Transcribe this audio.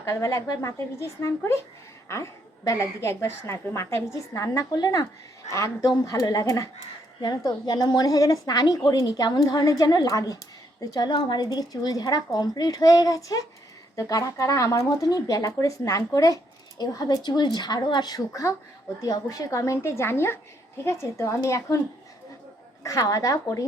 সকালবেলা একবার মাথা ভিজিয়ে স্নান করি, আর বেলার দিকে একবার স্নান করি। মাথা ভিজিয়ে স্নান না করলে না একদম ভালো লাগে না, জানো তো, যেন মনে হয় যেন স্নানই করিনি, কেমন ধরনের যেন লাগে। তো চলো, আমার এদিকে চুল ঝাড়া কমপ্লিট হয়ে গেছে। তো কারা কারা আমার মতনই বেলা করে স্নান করে এভাবে চুল ঝাড়ো আর শুকাও, অতি অবশ্যই কমেন্টে জানিও, ঠিক আছে? তো আমি এখন খাওয়া দাওয়া করি।